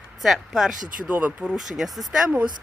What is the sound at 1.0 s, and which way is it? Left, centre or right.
Speech, right.